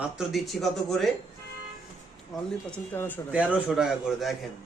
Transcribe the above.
মাত্র দিচ্ছি কত করে? অনলি পাচ্ছেন 1300 টাকা। 1300 টাকা করে। দেখেন।